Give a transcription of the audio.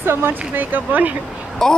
So much makeup on you. Oh.